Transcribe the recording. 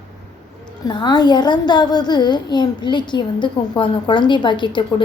நான் இறந்தாவது என் பிள்ளைக்கு வந்து அந்த குழந்தை பாக்கியத்தை கொடு.